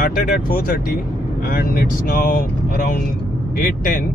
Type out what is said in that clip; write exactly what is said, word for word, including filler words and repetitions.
Started at four thirty and it's now around eight ten.